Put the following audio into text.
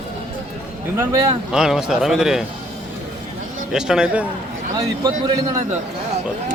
ಇಮ್ರಾನ್ ಭಯ್ಯ. ಹಾಂ, ನಮಸ್ತೆ, ಆರಾಮಿದ್ದೀರಿ? ಎಷ್ಟಣ್ಣ ಇದು? 23 ಹೇಳಿದ ಅಣ್ಣ ಇದು.